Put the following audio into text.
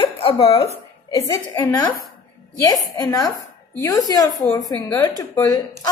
Look above. Is it enough? Yes, enough. Use your forefinger to pull.